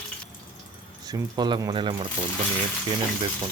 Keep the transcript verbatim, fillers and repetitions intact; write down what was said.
ಸಿಂಪಲ್ಲಾಗಿ ಮನೇಲೇ ಮಾಡ್ಕೋಬೋದು. ಬನ್ನಿ, ಏನೇನು ಬೇಕು ಅಂತ.